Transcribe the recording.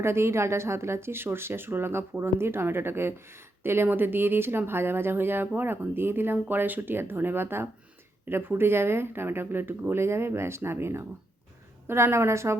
ওটা দিয়েই ডালটা সাতলাচ্ছি। সর্ষে আর শুকনো লঙ্কা ফোড়ন দিয়ে টমেটোটাকে তেলের মধ্যে দিয়ে দিয়েছিলাম, ভাজা ভাজা হয়ে যাওয়ার পর এখন দিয়ে দিলাম কড়াইশুঁটি আর ধনে পাতা। এটা ফুটে যাবে, টমেটোগুলো একটু গলে যাবে, ব্যাস নামিয়ে নেবো। তো রান্নাবান্না সব।